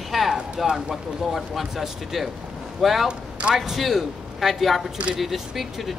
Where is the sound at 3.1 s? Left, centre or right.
Right.